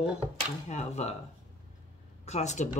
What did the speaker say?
I have a Costa.